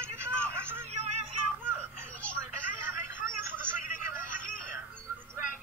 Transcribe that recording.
You thought? I said your ass got whooped. And then you can make friends with her so you didn't get whooped again.